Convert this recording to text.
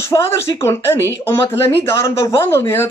Vaders nie kon in nie, omdat hulle nie daarin wou wandel nie. Hulle het